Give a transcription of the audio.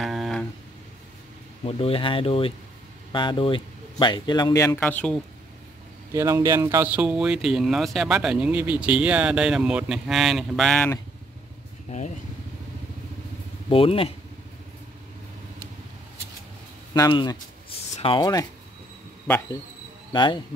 Một đôi, hai đôi, ba đôi, 7 cái lông đen cao su. Cái lông đen cao su ấy thì nó sẽ bắt ở những cái vị trí, đây là 1 này, 2 này, 3 này. Đấy. 4 này, 5 này, 6 này, 7. Đấy.